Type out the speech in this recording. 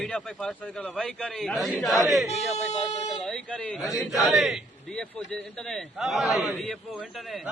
మీడియాపై forest అధికారుల వైఖరి, మీడియాపై forest అధికారుల వైఖరి. డిఎఫ్ఓ వెంటనే, డిఎఫ్ఓ వెంటనే.